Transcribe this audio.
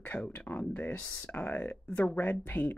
Coat on this. The red paint